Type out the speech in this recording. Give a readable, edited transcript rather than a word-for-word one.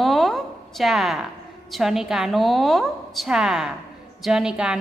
ચા, છને કાનો છા, જને કાનો.